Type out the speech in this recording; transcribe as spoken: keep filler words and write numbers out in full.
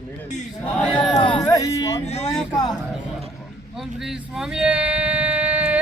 ఓం Shri స్వామి.